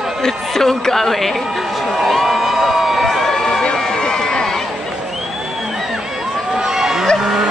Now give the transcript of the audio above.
It's still going.